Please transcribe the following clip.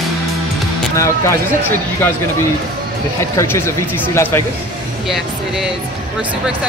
Now, guys, is it true that you guys are going to be the head coaches of VTC Las Vegas? Yes, it is. We're super excited.